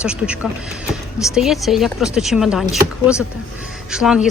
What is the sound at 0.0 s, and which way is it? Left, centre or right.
Speech, centre.